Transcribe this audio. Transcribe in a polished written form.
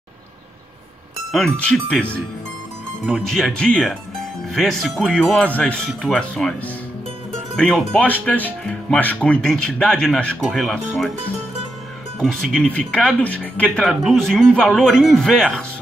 Antítese. No dia a dia, vê-se curiosas situações, bem opostas, mas com identidade nas correlações, com significados que traduzem um valor inverso.